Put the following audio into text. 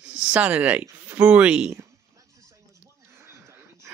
Saturday, free.